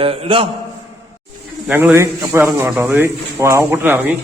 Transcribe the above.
ഇടാ ഞങ്ങള് അപ്പൊ ഇറങ്ങും കേട്ടോ. അത് വാവക്കുട്ടൻ ഇറങ്ങി.